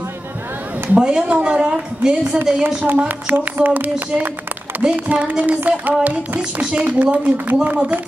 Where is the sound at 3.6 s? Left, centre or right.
Right.